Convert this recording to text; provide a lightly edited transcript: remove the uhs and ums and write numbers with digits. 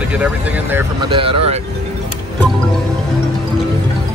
To get everything in there for my dad. All right.